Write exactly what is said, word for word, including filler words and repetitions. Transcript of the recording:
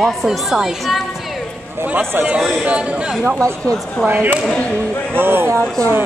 Also sight. Man, my sight's already bad enough. You don't let kids play in P E without their